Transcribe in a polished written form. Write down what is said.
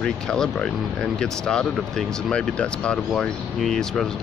Recalibrate and get started of things. And maybe that's part of why New Year's